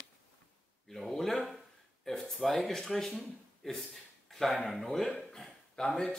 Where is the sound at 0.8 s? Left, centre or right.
Centre.